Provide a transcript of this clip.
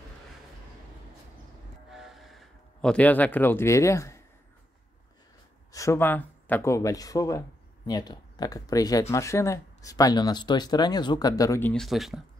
Вот я закрыл двери. Шума такого большого нету. Так как проезжают машины, спальня у нас в той стороне, звук от дороги не слышно.